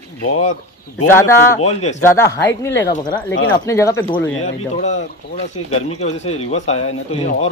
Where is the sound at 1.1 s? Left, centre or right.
Centre.